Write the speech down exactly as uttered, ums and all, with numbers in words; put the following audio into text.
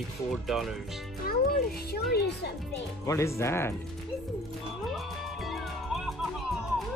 Four dollars. I want to show you something. What is that? This is.